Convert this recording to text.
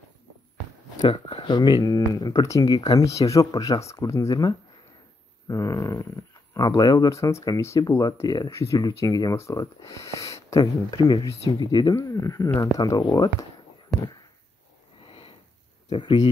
Так, мен 1 теңге комиссия жоқ, бір жақсы, көрдіңіздер ма? А былай аударсаңыз, комиссия болады, иә, 150 теңгеден басталады. Так, например, 100 теңге дедім, мынаны таңдауға болады. Так.